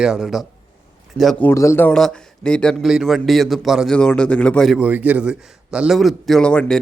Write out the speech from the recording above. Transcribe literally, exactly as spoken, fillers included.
ആണ് കേട്ടോ. ഞാൻ കൂടുതൽ തവണ neat and clean വണ്ടി എന്ന് പറഞ്ഞതുകൊണ്ട് നിങ്ങൾ പരിഭവിക്കരുത്. നല്ല വൃത്തിയുള്ള വണ്ടി.